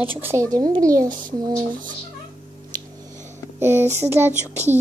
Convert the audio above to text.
Çok sevdiğimi biliyorsunuz. Sizler çok iyi.